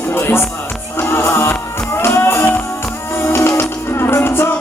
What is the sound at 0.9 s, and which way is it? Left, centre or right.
Music, left.